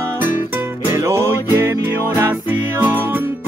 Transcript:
Él oye mi oración.